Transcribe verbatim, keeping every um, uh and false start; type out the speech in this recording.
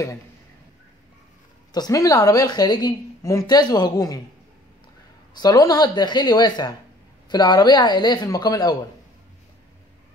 سبعة. تصميم العربية الخارجي ممتاز وهجومي. صالونها الداخلي واسع، في العربية عائلية في المقام الأول.